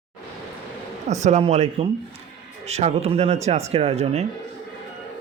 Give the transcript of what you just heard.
আসসালামু আলাইকুম, স্বাগতম জানাচ্ছি আজকের আয়োজনে।